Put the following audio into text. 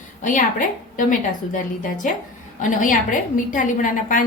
અહીંયા આપણે ટમેટા સુધારી લીધા છે અને અહીંયા આપણે મીઠા લીમડાના પાન.